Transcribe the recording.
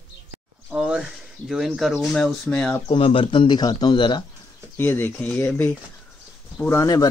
और जो इनका रूम है उसमें आपको मैं बर्तन दिखाता हूँ ज़रा। ये देखें, ये भी पुराने बर्तन।